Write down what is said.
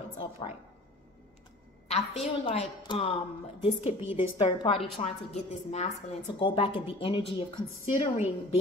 Upright. I feel like this could be this third party trying to get this masculine to go back at the energy of considering